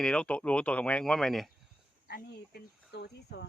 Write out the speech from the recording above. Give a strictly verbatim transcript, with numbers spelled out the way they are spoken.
นี่เราโตรู้ตัวกับไงง้อไหมนี่ อันนี้เป็นตัวที่สอง